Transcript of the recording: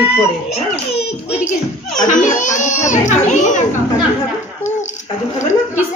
করে, হ্যাঁ। ওইদিকে। কাজু খাবে? কাজু খাবে? কাজু খাবে না?